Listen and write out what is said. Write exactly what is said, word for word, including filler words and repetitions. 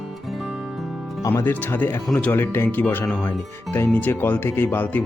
আমাদের ছাদে এখনও জলের ট্যাঙ্কি বসানো হয়নি, তাই নিচে কল থেকেই বালতি।